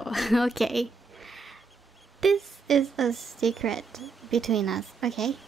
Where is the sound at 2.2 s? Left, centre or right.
Right.